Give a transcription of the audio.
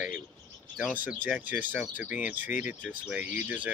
Don't subject yourself to being treated this way. You deserve.